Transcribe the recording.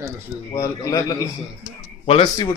Kind of shit. Well, let's see what.